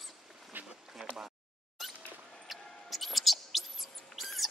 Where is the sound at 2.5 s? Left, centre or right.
Centre.